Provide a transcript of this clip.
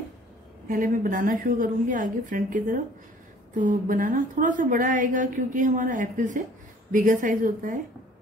पहले मैं बनाना शुरू करूंगी आगे फ्रंट की तरफ। तो बनाना थोड़ा सा बड़ा आएगा क्योंकि हमारा एप्पल से बिगर साइज होता है।